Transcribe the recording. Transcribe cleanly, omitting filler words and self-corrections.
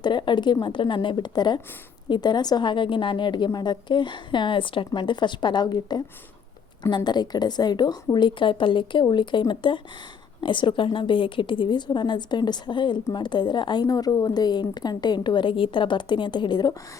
ಅಡುಗೆಗೆ ಮಾತ್ರ ನನ್ನೇ ಬಿಡ್ತಾರೆ ಈ ಥರ. ಸೊ ಹಾಗಾಗಿ ನಾನೇ ಅಡುಗೆ ಮಾಡೋಕ್ಕೆ ಸ್ಟಾರ್ಟ್ ಮಾಡಿದೆ. ಫಸ್ಟ್ ಪಲಾವ್ಗಿಟ್ಟೆ, ನಂತರ ಈ ಕಡೆ ಸೈಡು ಹುಳ್ಳಿಕಾಯಿ ಪಲ್ಯಕ್ಕೆ ಹುಳ್ಳಿಕಾಯಿ ಮತ್ತು ಹೆಸ್ರು ಕಾಳನ್ನ ಬೇಯಕ್ಕೆ ಇಟ್ಟಿದ್ದೀವಿ. ಸೊ ನನ್ನ ಹಸ್ಬೆಂಡು ಸಹ ಹೆಲ್ಪ್ ಮಾಡ್ತಾಯಿದ್ದಾರೆ. ಐನೂರು ಒಂದು 8 ಗಂಟೆ 8:30ಗೆ ಈ ಥರ ಬರ್ತೀನಿ ಅಂತ ಹೇಳಿದರು.